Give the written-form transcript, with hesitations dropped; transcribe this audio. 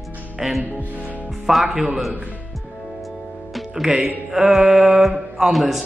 En vaak heel leuk. Oké, anders.